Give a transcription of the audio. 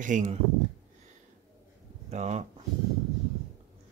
Hình đó.